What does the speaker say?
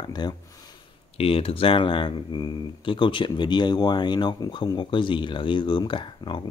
Bạn thấy không? Thì thực ra là cái câu chuyện về DIY ấy, nó cũng không có cái gì là ghê gớm cả, nó cũng.